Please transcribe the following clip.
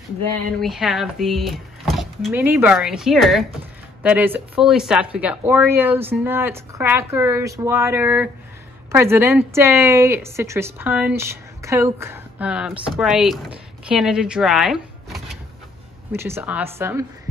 Then we have the mini bar in here that is fully stocked. We got Oreos, nuts, crackers, water, Presidente, Citrus Punch, Coke, Sprite, Canada Dry, which is awesome.